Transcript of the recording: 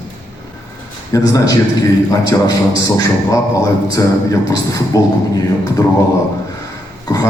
Я не знаю, чи є такий Anti-Russia Social Club, але це я просто футболку мені подарувала кохана.